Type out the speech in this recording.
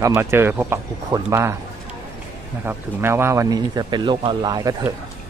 เรามาเจอพบปะผู้คนบ้าง นะครับ ถึงแม้ว่าวันนี้จะเป็นโลกออนไลน์ก็เถอะ